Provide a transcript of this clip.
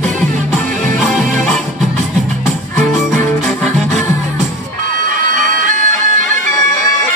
(no speech)